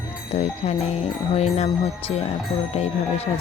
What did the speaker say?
তো এখানে হরিনাম হচ্ছে আর পুরোটা এইভাবে।